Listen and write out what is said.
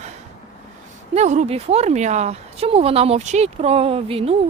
Не в грубій формі, а чому вона мовчить про війну.